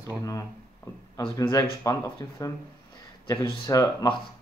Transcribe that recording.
So. Genau. Also ich bin sehr gespannt auf den Film. Der Regisseur macht